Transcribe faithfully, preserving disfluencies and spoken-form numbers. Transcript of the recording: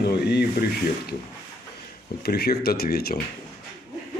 И префекту. Вот префект ответил.